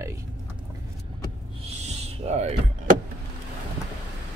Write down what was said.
So.